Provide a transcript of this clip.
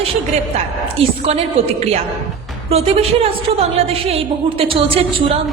গ্রেপ্তার, ইসকনের প্রতিক্রিয়া। প্রতিবেশী রাষ্ট্র বাংলাদেশে এই মুহূর্তে চলছে চূড়ান্ত।